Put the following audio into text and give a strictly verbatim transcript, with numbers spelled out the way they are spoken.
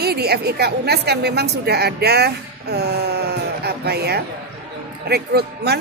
Di F I K UNNES kan memang sudah ada eh, apa ya, rekrutmen.